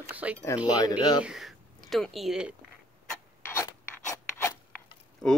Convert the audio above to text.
Looks like and light it up. Don't eat it.